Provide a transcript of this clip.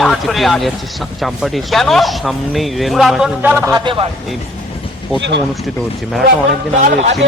হচ্ছে ট্রেন যাচ্ছে। চাম্পাহাটি স্টেশনের সামনেই রেল মাঠে মেলাটা এই প্রথম অনুষ্ঠিত হচ্ছে। মেলাটা অনেকদিন আগে।